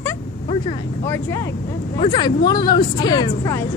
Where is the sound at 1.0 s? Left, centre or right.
Centre.